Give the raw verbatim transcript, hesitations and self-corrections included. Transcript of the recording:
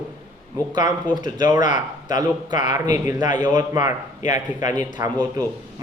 मुक्काम पोस्ट जवळा, तालुका आर्णी, जिल्हा यवतमाळ या ठिकाणी थांबवतो.